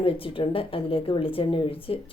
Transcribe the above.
വെച്ചിട്ടുണ്ട്. അതിലേക്ക് വെളിച്ചെണ്ണ ഒഴിച്ച്.